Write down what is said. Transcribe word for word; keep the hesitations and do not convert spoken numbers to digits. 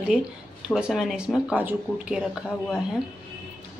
दिए। थोड़ा सा मैंने इसमें काजू कूट के रखा हुआ है।